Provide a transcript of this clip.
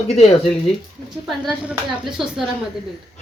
किती असेल हिची? हिची 1500 रुपये आपल्या स्वस्त दरामध्ये भेट.